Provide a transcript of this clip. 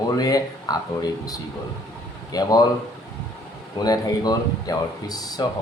সকলোৱে আঁতৰি গুচি গ'ল। কেৱল কোনে থাকি গ'ল? তেওঁৰ শিষ্য।